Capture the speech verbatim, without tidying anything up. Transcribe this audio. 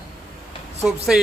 สูบสี่